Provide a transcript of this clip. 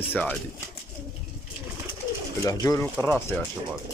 الساعدي. الحجول القراص يا شباب.